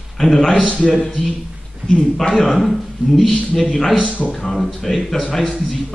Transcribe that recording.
Eine Reichswehr, die in Bayern nicht mehr die Reichskokarde trägt, das heißt, die sich